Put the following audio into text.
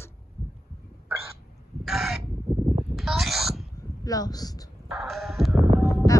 Lost. That.